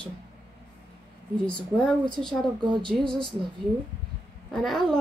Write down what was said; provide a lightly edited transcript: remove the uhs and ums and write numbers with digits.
It is well with you, child of God. Jesus love you, and I love.